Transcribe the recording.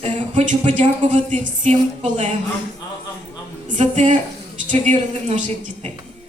Хочу подякувати всім колегам за те, що вірили в наших дітей.